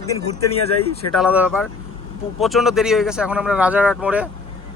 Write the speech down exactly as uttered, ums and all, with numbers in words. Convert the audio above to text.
একদিন ঘুরতে নিয়ে যাই, সেটা আলাদা ব্যাপার। প্রচণ্ড দেরি হয়ে গেছে, এখন আমরা রাজারহাট মোড়ে।